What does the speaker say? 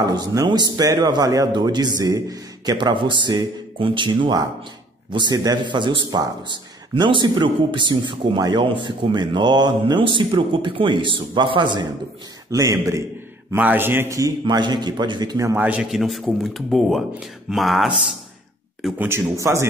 Não espere o avaliador dizer que é para você continuar. Você deve fazer os palos. Não se preocupe se um ficou maior, um ficou menor, não se preocupe com isso. Vá fazendo. Lembre, margem aqui, margem aqui. Pode ver que minha margem aqui não ficou muito boa, mas eu continuo fazendo.